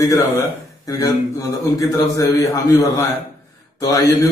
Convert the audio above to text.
दिख रहा होगा इनका, मतलब उनकी तरफ से अभी हामी भरना है। तो आइए।